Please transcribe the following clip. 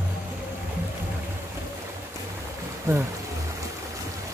Nah.